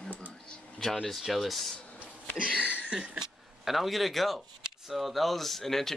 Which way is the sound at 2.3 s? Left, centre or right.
Right.